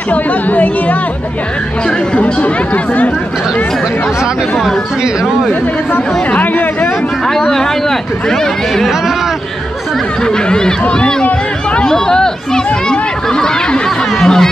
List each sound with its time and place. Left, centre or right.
0.1 s speech: left
2.1 s speech: left
6.3 s speech: left
7.3 s speech: centre
10.2 s speech: centre